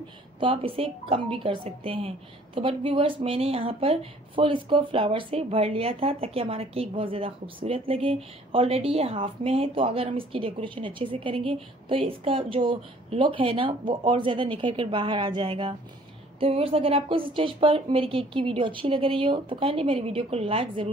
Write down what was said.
तो आप इसे कम भी कर सकते हैं। तो बट व्यूअर्स, मैंने यहाँ पर फुल इसको फ्लावर से भर लिया था ताकि हमारा केक बहुत ज़्यादा खूबसूरत लगे। ऑलरेडी ये हाफ में है, तो अगर हम इसकी डेकोरेशन अच्छे से करेंगे तो इसका जो लुक है ना वो और ज़्यादा निखर कर बाहर आ जाएगा। तो व्यूअर्स, अगर आपको इस स्टेज पर मेरी केक की वीडियो अच्छी लग रही हो तो काइंडली मेरी वीडियो को लाइक ज़रूर।